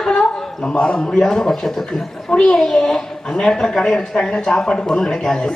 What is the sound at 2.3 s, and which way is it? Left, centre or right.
A woman's voice, left.